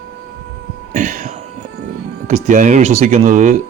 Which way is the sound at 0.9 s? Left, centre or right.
Right.